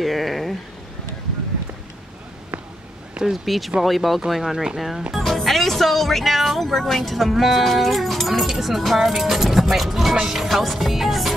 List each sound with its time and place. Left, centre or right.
0.0 s speech: centre
3.3 s speech: centre